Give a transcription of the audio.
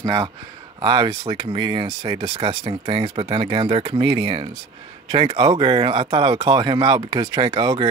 Now, obviously comedians say disgusting things, but then again, they're comedians. Cenk Uygur, I thought I would call him out because Cenk Uygur